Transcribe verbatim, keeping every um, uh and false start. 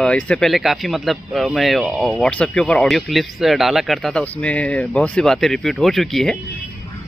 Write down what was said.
इससे पहले काफ़ी मतलब मैं व्हाट्सएप के ऊपर ऑडियो क्लिप्स डाला करता था, उसमें बहुत सी बातें रिपीट हो चुकी है।